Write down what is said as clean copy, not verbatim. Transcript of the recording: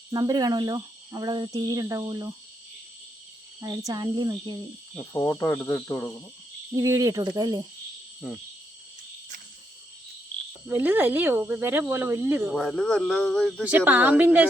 Number കാണുമല്ലോ അവിടെ, ടിവിയിലുണ്ടാവുമല്ലോ. അതായത് ചാനലിൽ നോക്കിയാൽ മതി. ഫോട്ടോ എടുത്തിട്ട് കൊടുക്കണം. ഈ വീഡിയോ ഇട്ട് കൊടുക്കാം അല്ലേ? ഉം. വലുതല്ലയോ? വിര പോലെ വലുത്. വലുതല്ലാതെ ഇത്. പക്ഷെ പാമ്പിന്റെ.